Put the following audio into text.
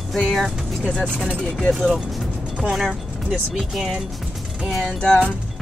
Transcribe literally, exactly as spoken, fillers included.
There, because that's gonna be a good little corner this weekend. And um,